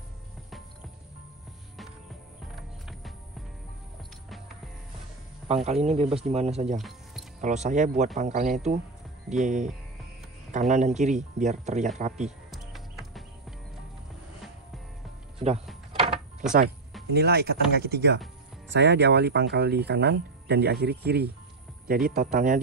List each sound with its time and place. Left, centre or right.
2.5 s music: centre
5.5 s speech: centre
9.3 s speech: centre
10.7 s speech: right
12.3 s music: centre
15.3 s music: centre
16.0 s a sound: centre
17.1 s speech: right